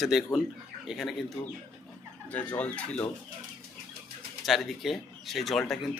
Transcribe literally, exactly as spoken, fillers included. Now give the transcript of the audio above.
দেখুন, এখানে কিন্তু যে জল ছিল চারিদিকে, সেই জলটা কিন্তু।